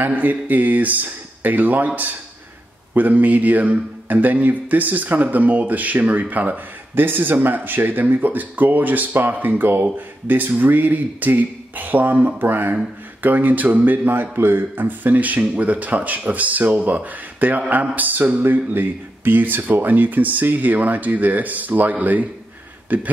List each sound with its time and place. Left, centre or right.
0.0 s speech: right
2.9 s speech: right
12.4 s speech: right
14.0 s speech: right